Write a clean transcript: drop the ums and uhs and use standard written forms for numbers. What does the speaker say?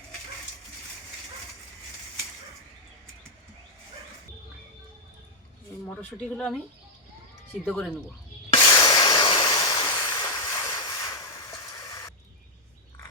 এই মটরশুঁটিগুলো আমি সিদ্ধ করে নেব।